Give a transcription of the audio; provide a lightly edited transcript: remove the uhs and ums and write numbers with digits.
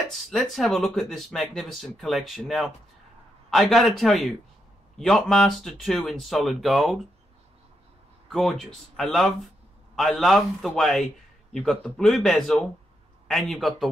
Let's have a look at this magnificent collection. Now, I got to tell you, Yachtmaster 2 in solid gold, gorgeous. I love the way you've got the blue bezel and you've got the